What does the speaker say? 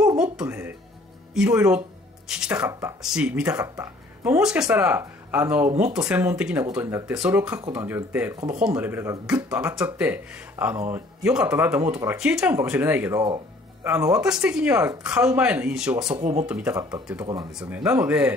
をもっとね、いろいろ聞きたかったし、見たかった。もしかしたら、もっと専門的なことになって、それを書くことによって、この本のレベルがぐっと上がっちゃって、良かったなって思うところは消えちゃうかもしれないけど、私的には買う前の印象はそこをもっと見たかったっていうところなんですよね。なので、